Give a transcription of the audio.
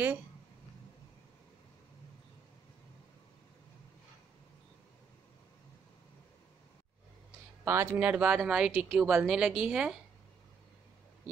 5 minute बाद हमारी टिक्की उबलने लगी है।